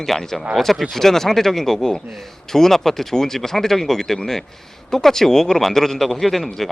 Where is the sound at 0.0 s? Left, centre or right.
Centre.